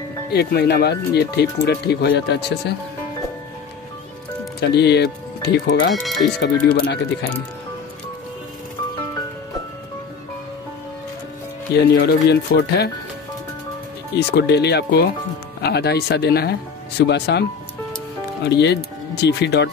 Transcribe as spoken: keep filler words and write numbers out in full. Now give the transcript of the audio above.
एक महीना बाद ये ठीक पूरा ठीक हो जाता है अच्छे से। चलिए ये ठीक होगा तो इसका वीडियो बना के दिखाएंगे। ये न्यूरोबियन फोर्ट है, इसको डेली आपको आधा हिस्सा देना है सुबह शाम। और ये जीफी डॉट।